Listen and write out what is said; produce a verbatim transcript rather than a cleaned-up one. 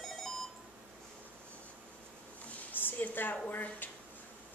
See if that worked.